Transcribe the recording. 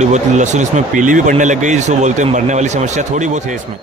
बहुत लहसुन इसमें पीली भी पड़ने लग गई, जिसको बोलते हैं मरने वाली समस्या थोड़ी बहुत है इसमें।